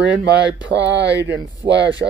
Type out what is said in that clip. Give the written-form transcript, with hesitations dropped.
In my pride and flesh.